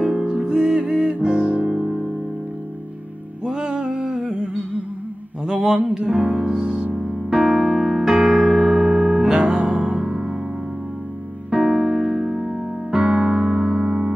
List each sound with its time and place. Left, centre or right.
0.0 s music: right
3.4 s music: right
5.5 s mantra: centre
5.9 s music: right
6.8 s music: right
7.1 s piano: centre
9.4 s music: right
11.5 s music: centre
12.9 s music: right